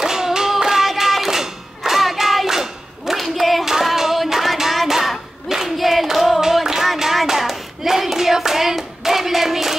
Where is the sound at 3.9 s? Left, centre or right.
Centre.